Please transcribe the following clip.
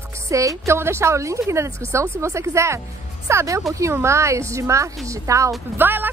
Sei. Então vou deixar o link aqui na descrição se você quiser saber um pouquinho mais de marketing digital, vai lá.